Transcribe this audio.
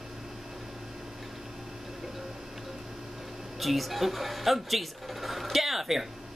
Jeez. Oh, jeez. Get out of here!